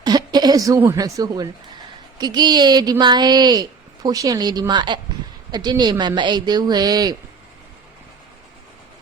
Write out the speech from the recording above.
အဲစိုးဝင်စိုးဝင်ကီကီရေဒီမှာဟေးဖိုးရှင်လေးဒီမှာအတင်းနေမှမအိတ်သေးဘူးဟဲ့။